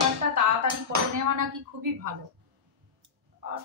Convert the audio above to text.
তাড়াতাড়ি করে নেওয়া নাকি খুবই ভালো। আর।